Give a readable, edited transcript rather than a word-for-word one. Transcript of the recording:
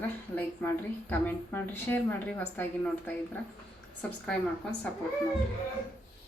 Like ಮಾಡಿರಿ, comment ಮಾಡಿರಿ, share ಮಾಡಿರಿ. ಹೊಸದಾಗಿ ನೋಡ್ತಾ ಇದ್ರೆ ಸಬ್ಸ್ಕ್ರೈಬ್ ಮಾಡ್ಕೊಂಡು ಸಪೋರ್ಟ್ ಮಾಡಿರಿ.